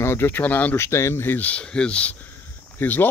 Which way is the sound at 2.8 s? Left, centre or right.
Left.